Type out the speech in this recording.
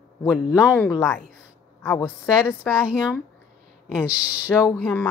With long life, I will satisfy him and show him my